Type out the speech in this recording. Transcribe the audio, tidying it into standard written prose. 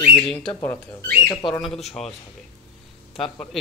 এই যে রিংটা পরাতে হবে, এটা পরানো কিন্তু সহজ হবে। তারপর।